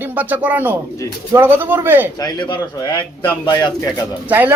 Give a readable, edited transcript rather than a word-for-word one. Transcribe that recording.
ডিম বাচ্চা করানো। জি। জোড়া কত পড়বে? চাইলে 1200, একদম ভাই আজকে 1000। চাইলে।